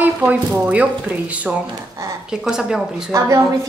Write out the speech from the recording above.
Poi ho preso. Che cosa abbiamo preso? Abbiamo preso.